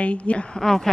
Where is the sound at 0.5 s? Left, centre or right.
Centre.